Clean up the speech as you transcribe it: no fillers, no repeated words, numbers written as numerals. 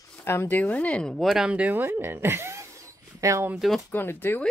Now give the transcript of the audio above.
I'm doing and what I'm doing and how I'm going to do it.